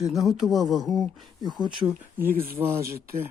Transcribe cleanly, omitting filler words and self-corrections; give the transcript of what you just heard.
Наготував вагу і хочу їх зважити.